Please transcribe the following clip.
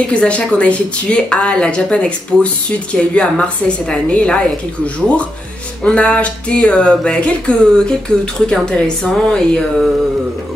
Quelques achats qu'on a effectués à la Japan Expo Sud qui a eu lieu à Marseille cette année, là, il y a quelques jours. On a acheté quelques trucs intéressants et